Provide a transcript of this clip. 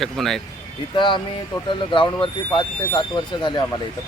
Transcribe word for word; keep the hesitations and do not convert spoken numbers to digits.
म्हणून आहेत. इथं आम्ही टोटल ग्राउंडवरती पाच ते सात वर्ष झाले आम्हाला इथं.